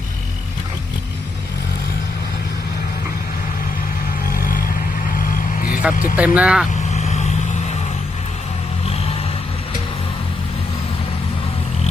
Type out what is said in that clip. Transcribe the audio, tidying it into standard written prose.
นี่ครับจะเต็มแล้วฮะ